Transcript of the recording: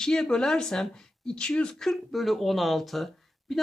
2'ye bölersem 240 bölü 16.